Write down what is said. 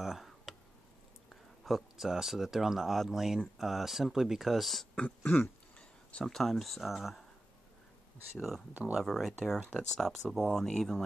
hooked so that they're on the odd lane, simply because sometimes you see the lever right there that stops the ball in the even lane.